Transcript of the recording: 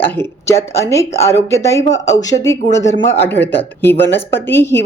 आहे, ज्यात अनेक आरोग्यदायी व औषधी गुणधर्म आढळतात. ही वनस्पती ही.